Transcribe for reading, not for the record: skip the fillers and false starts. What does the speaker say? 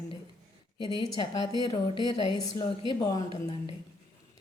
ఇది చపాతీ, రోటీ, రైస్లోకి బాగుంటుందండి.